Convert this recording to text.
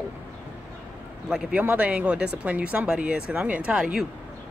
Like, if your mother ain't gonna discipline you, somebody is, because I'm getting tired of you.